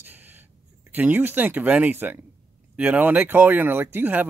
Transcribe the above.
Can you think of anything? You know, and they call you and they're like, do you have